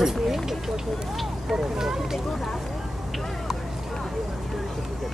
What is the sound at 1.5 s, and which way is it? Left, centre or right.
Speech, centre.